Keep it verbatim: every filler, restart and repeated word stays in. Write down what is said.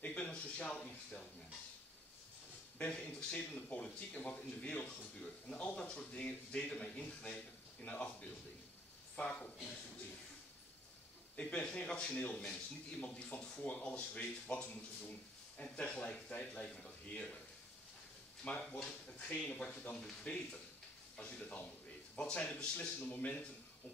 Ik ben een sociaal ingesteld mens. Ben geïnteresseerd in de politiek en wat in de wereld gebeurt. En al dat soort dingen deden mij ingrijpen in een afbeelding. Vaak ook intuïtief. Ik ben geen rationeel mens, niet iemand die van tevoren alles weet wat we moeten doen. En tegelijkertijd lijkt me dat heerlijk. Maar wordt het hetgene wat je dan doet beter, als je dat allemaal weet? Wat zijn de beslissende momenten om